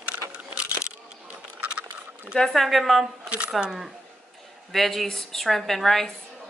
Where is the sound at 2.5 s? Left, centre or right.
Centre.